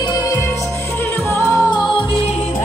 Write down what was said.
Любові.